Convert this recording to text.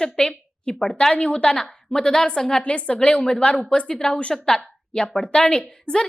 शकते. ही पडताळणी होताना मतदारसंघातले सगळे उमेदवार उपस्थित राहू शकतात. या पडताळणीत जर